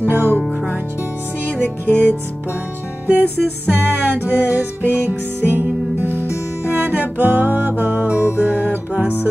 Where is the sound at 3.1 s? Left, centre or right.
Right.